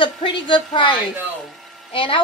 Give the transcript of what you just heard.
A pretty good price. I know. And I